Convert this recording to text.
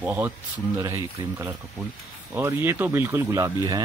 बहुत सुंदर है ये क्रीम कलर का फूल। और ये तो बिल्कुल गुलाबी है।